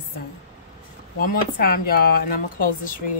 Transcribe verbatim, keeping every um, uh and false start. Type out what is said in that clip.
One more time, y'all, and I'm gonna close this reading.